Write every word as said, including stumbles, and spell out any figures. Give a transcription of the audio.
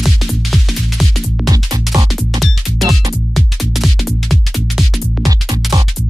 (no speech)